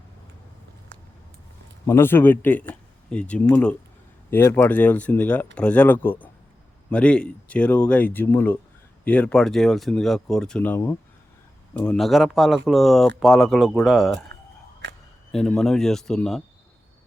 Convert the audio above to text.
మనసు పెట్టి ఈ జిమ్ములు ఏర్పాటు చేయవలసిందిగా, ప్రజలకు మరీ చేరువగా ఈ జిమ్ములు ఏర్పాటు చేయవలసిందిగా కోరుచున్నాము. నగర పాలకులకు కూడా నేను మనవి చేస్తున్నా.